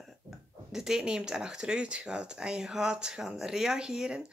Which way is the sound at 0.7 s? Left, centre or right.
Centre.